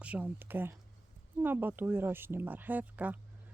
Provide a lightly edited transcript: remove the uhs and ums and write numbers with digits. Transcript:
Grządkę. No bo tu rośnie marchewka.